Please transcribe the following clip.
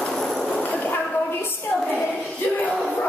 Okay, I'm going to do skeleton.